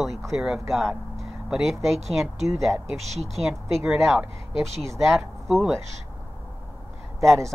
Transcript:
Clear of God. But if they can't do that, if she can't figure it out, if she's that foolish, that is